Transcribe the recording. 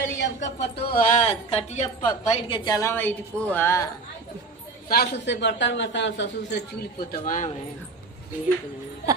अब का पतो है खटिया बैठ के चला इटको है, सासु से बर्तन मसा, ससुर से चूल पोतवा में।